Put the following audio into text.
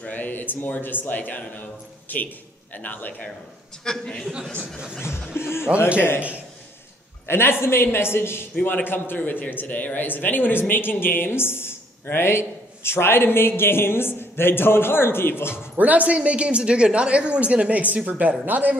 Right? It's more just like, I don't know, cake and not like heroin. Right? Rum cake. And that's the main message we want to come through with here today, right? Is if anyone who's making games, right, try to make games that don't harm people. We're not saying make games that do good. Not everyone's going to make SuperBetter. Not